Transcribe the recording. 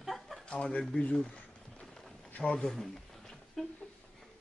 আমাদের বিজুর সহধর্মিণী।